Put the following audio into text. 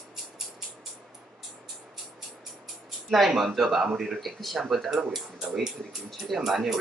라인 먼저 마무리를 깨끗이 한번 잘라보겠습니다. 웨이트 느낌 최대한 많이.